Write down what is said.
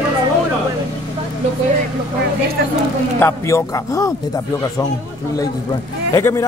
Tapioca. ¡Ah! De tapioca son. Three Ladies Brand. Es que mira.